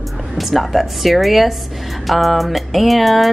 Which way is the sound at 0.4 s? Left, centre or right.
Centre.